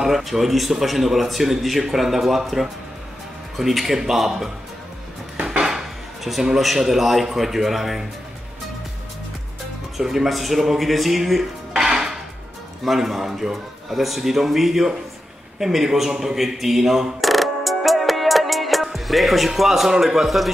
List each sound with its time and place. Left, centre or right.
0.0 s a man's voice: centre
5.7 s dishes: centre
6.6 s a man's voice: centre
9.9 s a man's voice: centre
11.7 s dishes: centre
12.8 s speech: centre